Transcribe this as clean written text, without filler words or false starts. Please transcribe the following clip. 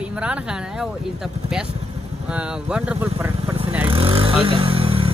Imran Khan है वो is the best wonderful personality, ठीक है।